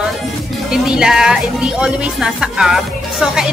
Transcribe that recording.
Hindi always nasa up. So,